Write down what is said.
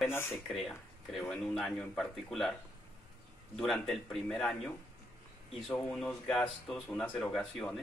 Apenas se creó en un año en particular. Durante el primer año hizo unos gastos, unas erogaciones.